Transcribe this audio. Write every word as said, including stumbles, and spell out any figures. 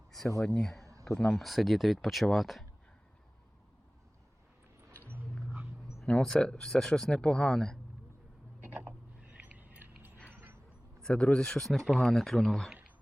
Сьогодні тут нам сидіти відпочивати. Ну, це, це щось непогане. Це, друзі, щось непогане клюнуло.